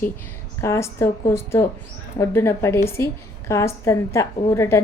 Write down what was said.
కాస్తో కూస్తో ఒడ్డున పడేసి కాస్తంత ఊరట.